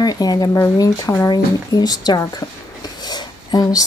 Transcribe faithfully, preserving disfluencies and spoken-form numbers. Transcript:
And marine color in, in stock. And.